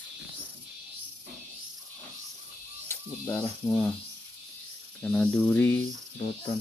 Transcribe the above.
Berdarah semua karena duri rotan.